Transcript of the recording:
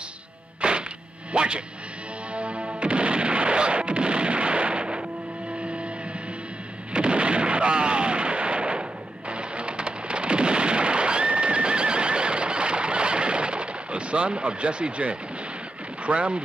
Watch it! The son of Jesse James, crammed.